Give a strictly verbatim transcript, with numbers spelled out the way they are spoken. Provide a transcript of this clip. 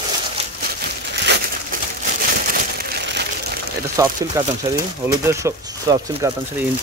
এটা soft silk কাতান শাড়ি, হলুদের সফট সিল্ক কাতান শাড়ি।